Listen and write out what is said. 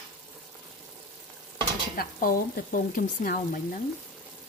ខ្ញុំដាក់ពងទៅពងខ្ញុំស្ងោរមិញហ្នឹង។